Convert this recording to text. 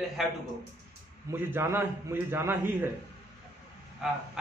Have to go. मुझे जाना ही है।